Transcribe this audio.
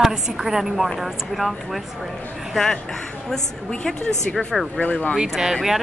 Not a secret anymore though, so we don't have to whisper it. We kept it a secret for a really long time. We did. We had